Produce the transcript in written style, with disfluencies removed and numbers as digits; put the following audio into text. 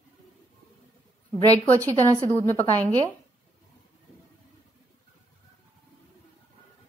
Bread को अच्छी तरह से दूध में पकाएंगे।